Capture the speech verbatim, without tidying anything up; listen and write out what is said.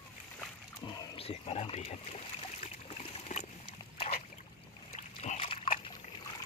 เสียกมาด้านปีครับ